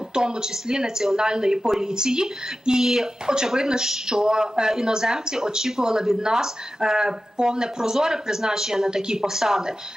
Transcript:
У тому числі національної поліції, і очевидно, що іноземці очікували від нас повне прозоре призначення на такі посади.